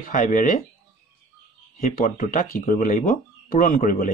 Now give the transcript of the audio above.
ফাইভেৰে সেই পদ দুটা কি কৰিব লাগিব? পূৰণ কৰিব লাগিব।